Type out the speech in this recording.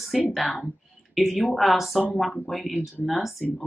Sit down. If you are someone going into nursing or